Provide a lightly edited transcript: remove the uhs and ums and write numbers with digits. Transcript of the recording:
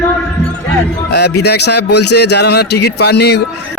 বিধায়ক সাহেব বলছে যারা টিকিট পাননি।